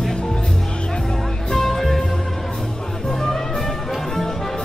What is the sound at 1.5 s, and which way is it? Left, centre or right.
Music, centre.